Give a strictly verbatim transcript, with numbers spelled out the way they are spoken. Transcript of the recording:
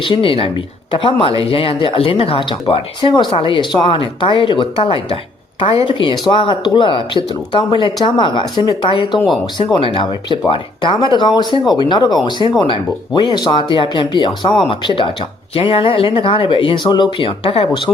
ရှင်းနေနိုင်ပြီးတစ်ဖက်မှာလည်းရန်ရန်တဲ့အလင်းနဂါးကြောင့်ပါတယ်။ဆင်းခေါ်စာလေးရဲ့စွမ်းအားနဲ့တားရဲတွေကိုတတ်လိုက်တိုင်းတားရဲတခင်ရဲ့စွမ်းအားကတိုးလာတာဖြစ်တယ်လို့တောင်ပင်လက်ကျမ်းမာကအစင်းမြသားရဲသုံးကောင်ကိုဆင်းခေါ်နိုင်တာပဲဖြစ်ပါတယ်။ဒါမှတကောင်ကိုဆင်းခေါ်ပြီးနောက်တစ်ကောင်ကိုဆင်းခေါ်နိုင်ဖို့ဝင်းရဲ့စွမ်းအားတရားပြန်ပြည့်အောင်စောင့်ရမှာဖြစ်တာကြောင့်ရန်ရန်လည်းအလင်းနဂါးနဲ့ပဲအရင်ဆုံးလှုပ်ဖြစ်အောင်တိုက်ခိုက်ဖို့ဆုံး